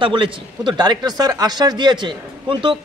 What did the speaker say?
বলেছি, কিন্তু director sir আশ্বাস দিয়েছে, কিন্তু।